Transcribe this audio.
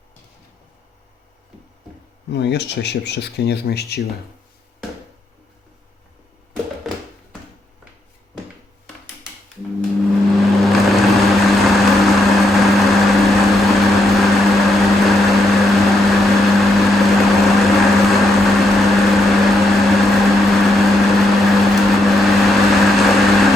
No jeszcze się wszystkie nie zmieściły.